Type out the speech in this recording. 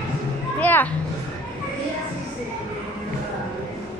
Mira.